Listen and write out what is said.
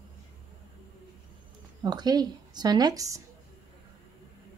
Okay, so next.